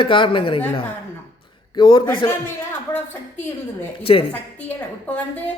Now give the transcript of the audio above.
காரணங்கிறீங்களா? காரணம். ஒருத்தர் சில வெள்ளாமையில அவ்வளோ சக்தி இருந்தது. சரி. சக்தியே இல்லை. இப்போ வந்து.